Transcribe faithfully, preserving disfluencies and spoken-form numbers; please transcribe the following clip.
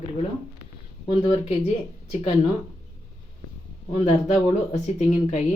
ಒಂದೂವರೆ K G chicken, ಒಂದು ಅರ್ಧ ಹೋಳು ಹಸಿ ತೆಂಗಿನಕಾಯಿ.